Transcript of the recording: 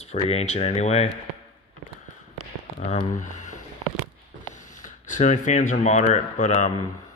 It's pretty ancient anyway. Ceiling fans are moderate, but